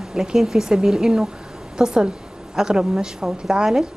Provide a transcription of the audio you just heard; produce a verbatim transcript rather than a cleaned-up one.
لكن في سبيل إنه تصل أقرب مشفى وتتعالج.